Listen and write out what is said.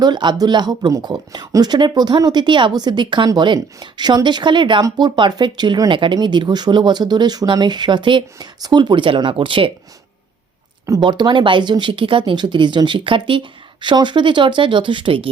আবদুল্লাহ প্রমুখ। অনুষ্ঠানের প্রধান অতিথি আবু সিদ্দিক খান বলেন, সন্দেশখালীর রামপুর perfect children academy দীর্ঘ 16 বছর ধরে সুনামের সাথে স্কুল পরিচালনা করছে। বর্তমানে 22 জন শিক্ষিকা, 330 জন শিক্ষার্থী সংস্কৃতি চর্চায় যথেষ্ট এগিয়ে।